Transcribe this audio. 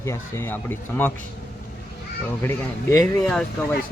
ગયા છે આપણી સમક્ષ. તો ઘડી કાંઈ બેહવી આજ તો ભાઈ.